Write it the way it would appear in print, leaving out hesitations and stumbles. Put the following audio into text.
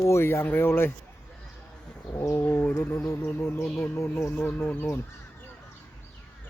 ยอย่างเร็วเลย โอ้นู่นนู่นนู่นนู่นนู่นนู่นนู่นนู่นนู่นนู่นนู่น